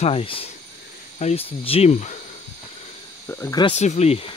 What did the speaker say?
Exercise. I used to gym aggressively.